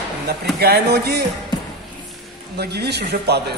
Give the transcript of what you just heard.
Напрягай ноги. Ноги, видишь, уже падают.